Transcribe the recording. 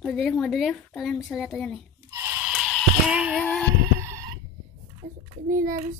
Ngedrift, kalian bisa lihat aja nih. Ini harus.